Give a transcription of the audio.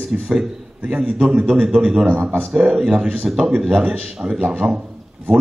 Qu'il fait? Il donne, il donne, il donne, il donne à un pasteur, il enrichit cet homme qui est déjà riche avec l'argent volé.